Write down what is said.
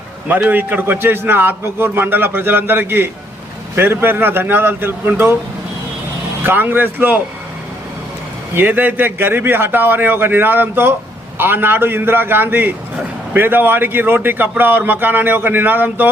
మరియు ఇక్కడికి వచ్చేసిన ఆత్మకూరు మండల ప్రజలందరికీ పేరు పేరున ధన్యవాదాలు తెలుపుకుంటూ, కాంగ్రెస్లో ఏదైతే గరీబీ హఠావ్ అనే ఒక నినాదంతో ఆనాడు ఇందిరాగాంధీ పేదవాడికి రోటీ కపడా ఔర్ మకాన్ అనే ఒక నినాదంతో.